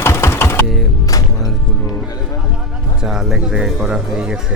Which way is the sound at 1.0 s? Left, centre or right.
Left.